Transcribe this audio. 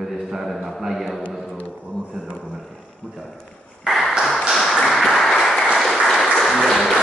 De estar en la playa o en un centro comercial. Muchas gracias.